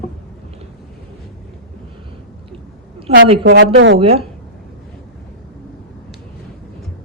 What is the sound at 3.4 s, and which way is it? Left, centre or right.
Speech, right.